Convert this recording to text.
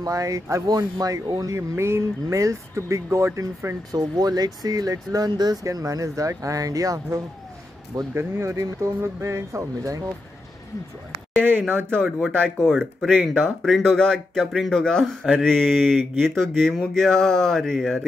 I want my only main mails to be got in front. So वो let's see, let's learn this, can manage that. And yeah, बहुत गर्मी हो रही है तो हम लोग में जाएंगे। Hey, now it's out what I code. Print, हाँ? Print होगा क्या? Print होगा? अरे ये तो गेम हो गया। अरे यार।